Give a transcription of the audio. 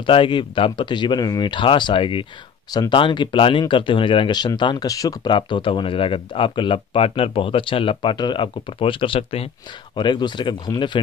आएगी, दाम्पत्य जीवन में मिठास आएगी, संतान की प्लानिंग करते हुए नजर आएंगे, संतान का सुख प्राप्त होता हुआ नजर आएगा। आपका लव पार्टनर बहुत अच्छा है, लव पार्टनर आपको प्रपोज कर सकते हैं और एक दूसरे का घूमने फिरने।